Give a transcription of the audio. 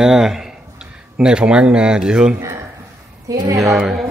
À, này phòng ăn nè chị Hương. Rồi.